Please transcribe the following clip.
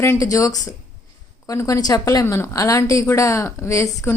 Jokes కొన్ని కొన్ని చెప్పలేం మనం, అలాంటివి కూడా వేసుకుని.